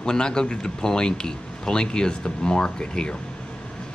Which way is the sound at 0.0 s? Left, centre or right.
Left.